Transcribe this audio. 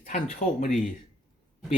ท่านโชคไม่ดี